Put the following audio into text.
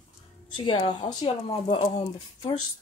So yeah, I'll see y'all tomorrow. But first.